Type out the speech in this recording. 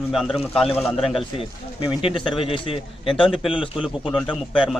మేము అందరం కాలనీ వాళ్ళు అందరం కలిసి మేము ఇంటింటి సర్వే చేసి ఎంతమంది పిల్లలు స్కూల్ పోకుండా ఉంటే 36 మంది.